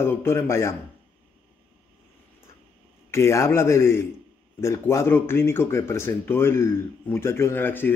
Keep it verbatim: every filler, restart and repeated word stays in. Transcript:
Doctora en Bayamo, que habla de, del cuadro clínico que presentó el muchacho en el accidente.